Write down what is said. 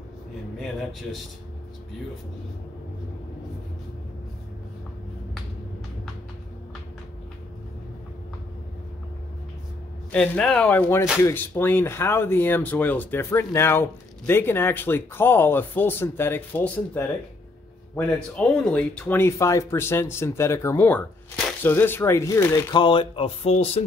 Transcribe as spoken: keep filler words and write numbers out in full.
And man, that just is beautiful. And now I wanted to explain how the AMSOIL is different. Now, they can actually call a full synthetic full synthetic when it's only twenty-five percent synthetic or more. So this right here, they call it a full synthetic.